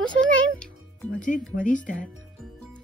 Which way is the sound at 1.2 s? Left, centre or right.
Left.